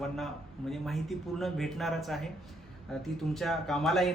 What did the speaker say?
सर्वांना म्हणजे माहिती पूर्ण भेटणारच आहे. ती तुमच्या कामाला.